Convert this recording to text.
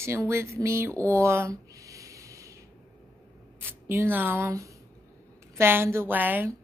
With me or, you know, find a way.